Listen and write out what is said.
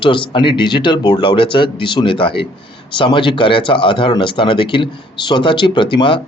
आणि digital board लावल्याचं दिसून येत आहे. सामाजिक कार्याचा आधार नसताना देखील स्वतःची प्रतिमा.